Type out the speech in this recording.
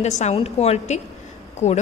Sound quality കൂടും.